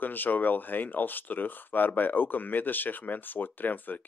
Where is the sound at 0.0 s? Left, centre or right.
Left.